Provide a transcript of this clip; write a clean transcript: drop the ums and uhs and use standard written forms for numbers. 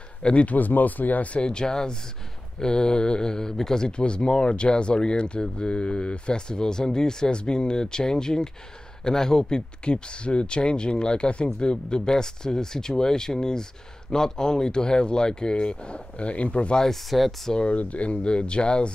And it was mostly, I say, jazz, because it was more jazz-oriented festivals, and this has been changing, and I hope it keeps changing. Like, I think the best situation is not only to have like improvised sets or in the jazz.